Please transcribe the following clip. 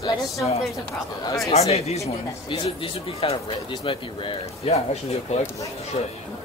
Let us know if there's a problem. I was gonna say, I made these ones. These would be kind of rare. These might be rare. Yeah, actually, they're collectible for sure.